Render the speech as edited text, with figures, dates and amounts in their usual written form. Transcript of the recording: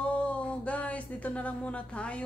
So, guys, dito na lang muna tayo.